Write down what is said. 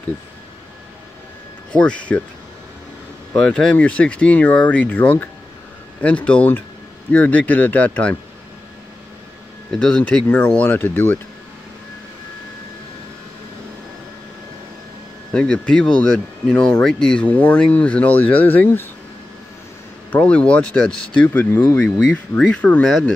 Horse shit. By the time you're 16, you're already drunk and stoned. You're addicted at that time. It doesn't take marijuana to do it. I think the people that, you know, write these warnings and all these other things probably watched that stupid movie, Reefer Madness.